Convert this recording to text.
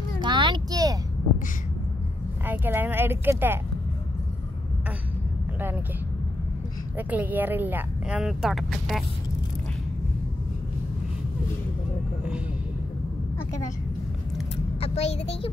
കാണിക്കേ. ആയിക്കല്ല, എടുക്കട്ടെ. ആ, എനിക്ക് ഇത് ക്ലിയർ ഇല്ല, ഞാൻ തുടക്കട്ടെ. ഓക്കെ, അപ്പൊ ഇത്.